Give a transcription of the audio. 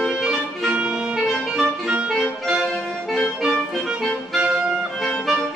(no speech)